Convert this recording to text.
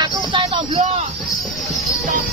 Aku saya tomblok.